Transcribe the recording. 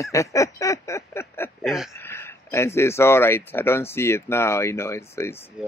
Yeah. And say it's all right. I don't see it now. You know, it's.